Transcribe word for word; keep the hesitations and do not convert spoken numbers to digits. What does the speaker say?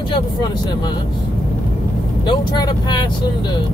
Jump in front of semis. Don't try to pass them to.